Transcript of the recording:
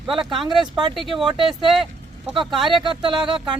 ఇవాళ కాంగ్రెస్ పార్టీకి ఓటేస్తే ఒక కార్యకర్తలాగా.